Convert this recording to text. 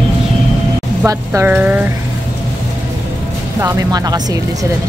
Butter. Baka may mga nakasale din sila na.